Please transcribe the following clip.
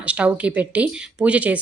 స్టవ్కి పెట్టి పూజ.